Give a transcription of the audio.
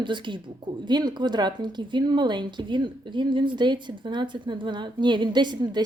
До скетчбуку. Він квадратненький, він маленький, він, здається, 12 на 12. Ні, він 10 на 10.